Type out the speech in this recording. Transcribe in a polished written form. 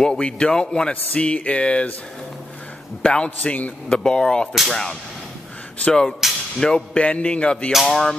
What we don't want to see is bouncing the bar off the ground. So no bending of the arm.